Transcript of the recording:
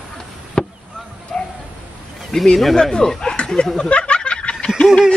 Diminum nggak tuh?